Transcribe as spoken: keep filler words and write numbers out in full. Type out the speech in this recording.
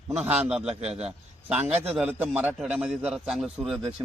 म्हणून हा अंदाज लक्षात घ्यायचा. सांगायचं झालं तर मराठवाड्यामध्ये जरा चांगलं सूर्यदर्शन.